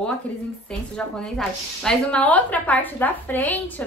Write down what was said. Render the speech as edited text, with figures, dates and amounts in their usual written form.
Aqueles incensos japoneses, sabe? Mas uma outra parte da frente,